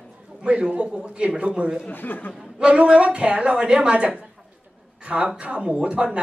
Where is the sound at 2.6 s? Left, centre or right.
Right.